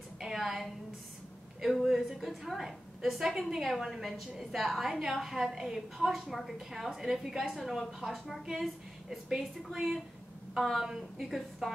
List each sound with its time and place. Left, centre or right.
0.2 s a sound: centre
1.6 s a woman's voice: centre
9.8 s a woman's voice: centre